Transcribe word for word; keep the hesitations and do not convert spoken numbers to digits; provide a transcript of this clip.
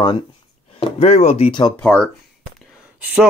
Front. Very well detailed part. So.